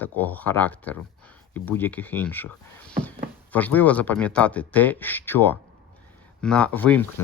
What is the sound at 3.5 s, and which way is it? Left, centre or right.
Speech, centre.